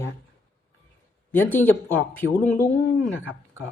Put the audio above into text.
เหรียญจริงจะออกผิวลุ่งๆนะครับ ก็